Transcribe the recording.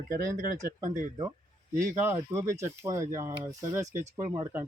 ಕೆರೆ ಹಿಂದ್ಗಡೆ ಚೆಕ್ ಬಂದಿ ಇದ್ದು, ಈಗ 2B check survey ಸ್ಕೆಚ್ಗಳು ಮಾಡ್ಕೊಂಡು.